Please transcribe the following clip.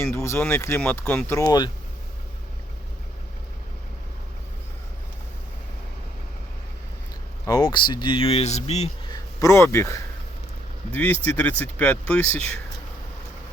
Двохзонний клімат-контроль. AUX CD USB. Пробіг 235 тисяч.